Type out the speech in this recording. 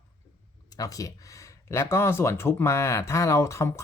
โอเค แล้วก็ส่วนชุบมาถ้าเราทำ